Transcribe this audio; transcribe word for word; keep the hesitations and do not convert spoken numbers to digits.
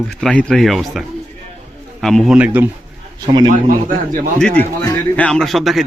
ত্রাহি ত্রাহি অবস্থা। আর মোহন একদম সমানে মোহন। জি জি হ্যাঁ, আমরা সব দেখাই।